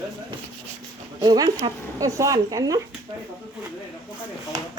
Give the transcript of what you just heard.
เออ วางทับ เออ ซ้อนกันเนาะ ไปกับคุณเลย แล้วก็ไม่ได้เขา